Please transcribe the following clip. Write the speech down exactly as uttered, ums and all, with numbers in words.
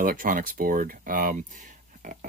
Electronics board. Um,